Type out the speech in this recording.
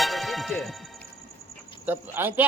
ઠીક છે. તો અહીં.